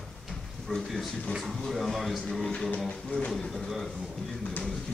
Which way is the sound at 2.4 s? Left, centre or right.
Centre.